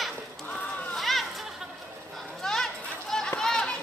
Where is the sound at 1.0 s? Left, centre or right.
Centre.